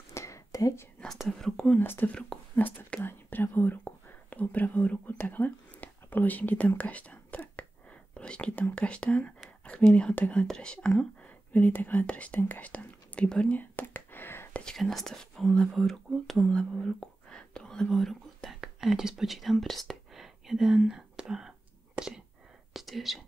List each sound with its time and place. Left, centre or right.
0.1 s whispering: left
1.0 s speech: centre
1.8 s speech: left
2.0 s speech: centre
3.0 s speech: left; by 11.1 s centre
11.5 s speech: left
13.6 s whispering: left
14.5 s speech: centre
16.3 s whispering: centre
22.7 s speech: centre